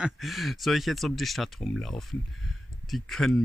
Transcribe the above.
Soll ich jetzt um die Stadt rumlaufen? Die können